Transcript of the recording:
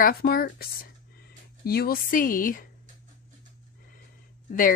Craftmarks, you will see there